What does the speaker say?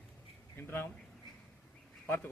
இன்று நாம் பார்த்து.